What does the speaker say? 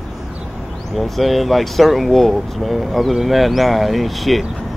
You know what I'm saying? Like certain walls, man. Other than that, nah, ain't shit.